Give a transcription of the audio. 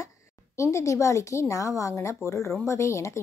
இந்த தீபாவளிக்கு நான் வாங்கின பொருள் ரொம்பவே எனக்கு